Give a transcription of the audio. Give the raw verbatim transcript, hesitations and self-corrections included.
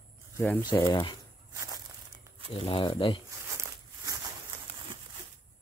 Giờ em sẽ để lại ở đây.